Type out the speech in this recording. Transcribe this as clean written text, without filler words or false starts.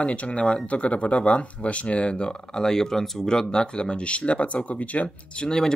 Ciągnęła droga rowerowa właśnie do Alei Obrońców Grodna, która będzie ślepa całkowicie. W sensie, no nie będzie.